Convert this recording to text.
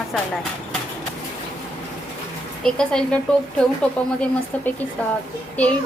मसाला आहे. एका साईडला टोप ठेवून टोपामध्ये मस्तपैकी तेल.